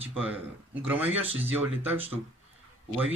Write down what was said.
Типа, ну, громовержцы сделали так, чтобы ловить.